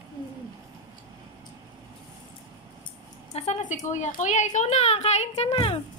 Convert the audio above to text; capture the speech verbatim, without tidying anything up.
Nasaan na si Kuya? Kuya, ikaw na. Kain ka na.